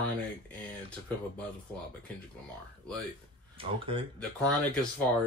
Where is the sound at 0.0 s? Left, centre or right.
Centre.